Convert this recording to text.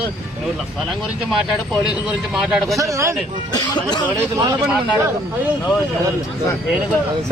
నువ్వు స్థలం గురించి మాట్లాడు, పోలీసుల గురించి మాట్లాడుకొని చెప్తాను. పోలీసుల గురించి మాట్లాడు. నువ్వు దేని గురించి?